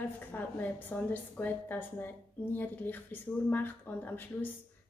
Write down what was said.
Gefällt mir besonders gut, dass man nie die gleiche Frisur macht und am Schluss.